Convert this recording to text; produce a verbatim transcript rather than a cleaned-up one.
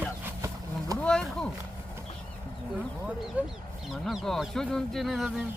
ઊંધડું આવ્યું મને કશું જ ઊંચી નહીં થતી.